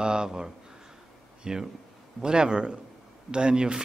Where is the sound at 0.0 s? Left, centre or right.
Right.